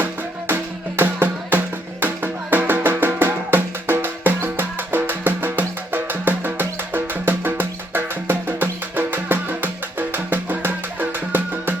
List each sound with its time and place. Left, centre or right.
0.0 s music: right